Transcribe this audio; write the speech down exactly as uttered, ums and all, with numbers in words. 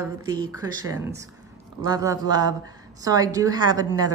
The cushions. Love, love, love. So I do have another.